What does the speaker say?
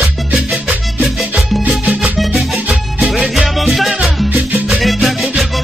Regia Montana, esta cumbia.